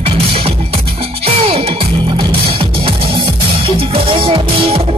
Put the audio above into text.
Hey. คิดถึงเธอดี